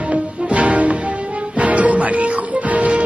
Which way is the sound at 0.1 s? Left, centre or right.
Right.